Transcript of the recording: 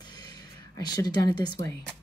I should have done it this way.